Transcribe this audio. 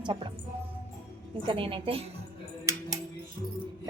చెప్పడం. ఇంకా నేనైతే.